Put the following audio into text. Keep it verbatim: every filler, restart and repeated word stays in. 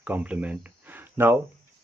complement. Now.